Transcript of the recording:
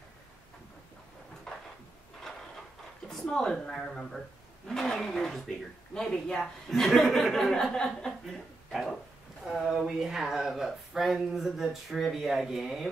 It's smaller than I remember. Yeah, you're just bigger. Maybe, yeah. Kyle? We have Friends the Trivia Game.